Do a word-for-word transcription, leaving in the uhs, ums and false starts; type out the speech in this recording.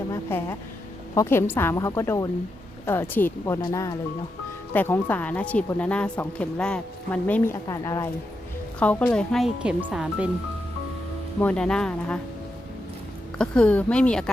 ไหมแพ้ พอเข็มสามเขาก็โดนเอ่อฉีดโมเดอร์นาเลยเนาะแต่ของสานะฉีดโมเดอร์นาสองเข็มแรกมันไม่มีอาการอะไร เขาก็เลยให้เข็มสามเป็น โมเดอร์นานะคะ ก็คือไม่มีอาการ